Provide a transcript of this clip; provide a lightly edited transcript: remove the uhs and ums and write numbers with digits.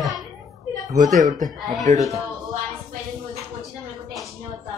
होते होते अपडेट होता. वो आने से पहले मुझे पहुंची ना, मेरे को टेंशन नहीं होता.